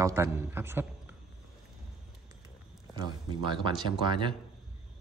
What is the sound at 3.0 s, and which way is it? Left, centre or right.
Speech, centre.